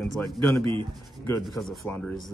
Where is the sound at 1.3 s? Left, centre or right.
Centre.